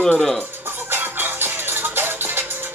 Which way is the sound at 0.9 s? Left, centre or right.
Right.